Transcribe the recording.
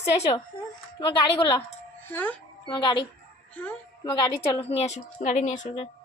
এসো, তোমার গাড়িগুলা, তোমার গাড়ি, তোমার গাড়ি, চলো নিয়ে আসো, গাড়ি নিয়ে আসো।